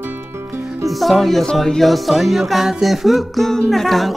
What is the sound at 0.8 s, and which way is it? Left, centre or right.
Music, centre.